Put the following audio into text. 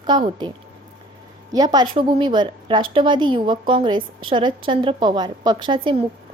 का होते. या पार्श्वभूमीवर राष्ट्रवादी युवक काँग्रेस शरदचंद्र पवार पक्षाचे.